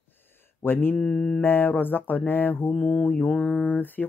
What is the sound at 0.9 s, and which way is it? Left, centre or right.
Mantra, centre.